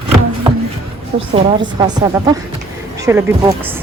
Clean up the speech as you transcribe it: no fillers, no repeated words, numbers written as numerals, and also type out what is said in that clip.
Dur, sorarız kasada, bak. Şöyle bir box.